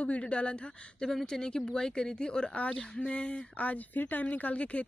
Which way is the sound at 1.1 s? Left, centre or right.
Centre.